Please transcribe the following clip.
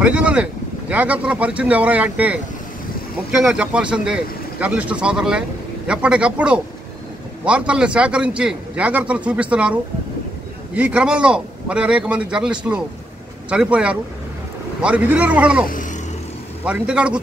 ప్రజలని జాగ్రత్తలు పరిచింది ఎవరయ్యా అంటే ముఖ్యంగా చెప్పాల్సిందే జర్నలిస్టు సోదరులే. ఎప్పటికప్పుడు వార్తల్ని సేకరించి జాగ్రత్తలు చూపిస్తున్నారు. ఈ క్రమంలో మరి అనేక మంది జర్నలిస్టులు చనిపోయారు. వారి విధి నిర్వహణలో వారి ఇంటికాడ.